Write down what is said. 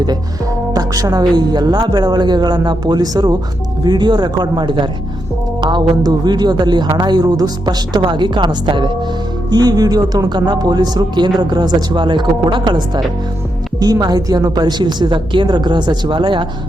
ಇದೆ. ತಕ್ಷಣವೇ ಈ ಎಲ್ಲ ಬೆಳವಣಿಗೆಗಳನ್ನು ಪೊಲೀಸರು ವಿಡಿಯೋ ರೆಕಾರ್ಡ್ ಮಾಡಿದ್ದಾರೆ. ಆ ಒಂದು ವಿಡಿಯೋದಲ್ಲಿ ಹಣ ಇರುವುದು ಸ್ಪಷ್ಟವಾಗಿ ಕಾಣಿಸ್ತಾ ಇದೆ. ಈ ವಿಡಿಯೋ ತುಣುಕನ್ನ ಪೊಲೀಸರು ಕೇಂದ್ರ ಗೃಹ ಸಚಿವಾಲಯಕ್ಕೂ ಕೂಡ ಕಳಿಸ್ತಾರೆ. ಈ ಮಾಹಿತಿಯನ್ನು ಪರಿಶೀಲಿಸಿದ ಕೇಂದ್ರ ಗೃಹ ಸಚಿವಾಲಯ.